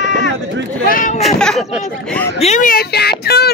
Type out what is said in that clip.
Give me a shot too.